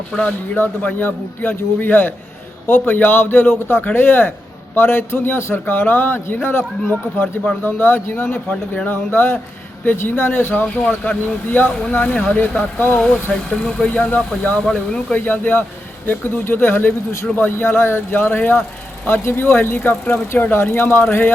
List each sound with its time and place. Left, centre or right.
0.2 s a man's voice: left
10.5 s a man's voice: left
13.5 s speech: centre
14.6 s speech: centre
15.1 s a man's voice: left